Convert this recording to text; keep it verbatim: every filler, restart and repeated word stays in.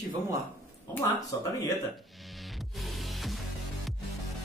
Vamos lá. Vamos lá, solta a vinheta.